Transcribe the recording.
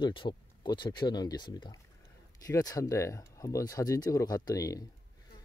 꽃을 피워놓은 게 있습니다. 기가 찬데 한번 사진 찍으러 갔더니.